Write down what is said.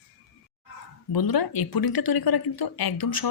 বন্ধুরা, এই পুডিংটা তৈরি করা কিন্তু একদম সহজ।